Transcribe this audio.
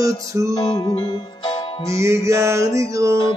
Retour, ni égard ni grand.